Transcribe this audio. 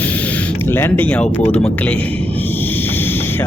Landing ஆக போகுது மக்களே.